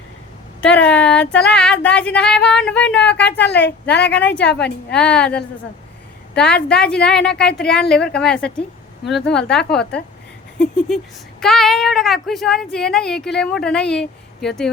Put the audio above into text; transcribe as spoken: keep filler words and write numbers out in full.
तर अं, चला, आज दाजीना हाय भावानं बहिण, काय चाललंय? झाला का नाही चहा पाणी? हा, झालं तसं. तर आज दाजीना आहे ना काहीतरी आणलंय बरं का माझ्यासाठी, म्हणलं तुम्हाला दाखवतं. काय आहे एवढं काय खुश होण्याची हे नाही आहे की लय मोठं नाही आहे किंवा तुम्ही.